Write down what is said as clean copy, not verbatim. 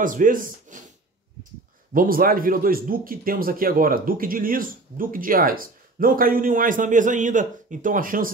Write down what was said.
Vezes. Vamos lá, ele virou dois duque. Temos aqui agora duque de liso, duque de ás. Não caiu nenhum ás na mesa ainda, então a chance